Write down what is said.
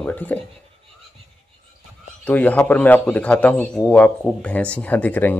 ठीक है। तो यहाँ पर मैं आपको दिखाता हूँ, वो आपको भैंसियाँ दिख रही।